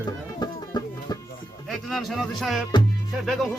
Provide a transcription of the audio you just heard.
এই তো নেন সেনাপতি সাহেব, সে বেগম।